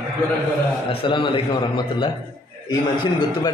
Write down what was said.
అస్సలాము అలైకుం వరహమతుల్లా. ఈ మనిషిని గుర్తుపట్ట.